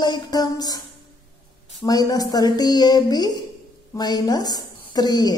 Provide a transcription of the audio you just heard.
Like terms, minus 30ab minus 3a.